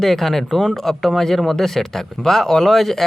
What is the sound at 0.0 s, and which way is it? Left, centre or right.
Speech, centre.